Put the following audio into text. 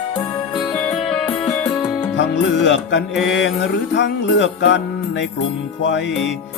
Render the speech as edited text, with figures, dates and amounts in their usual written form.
ทั้งเลือกกันเองหรือทั้งเลือกกันในกลุ่มไขว้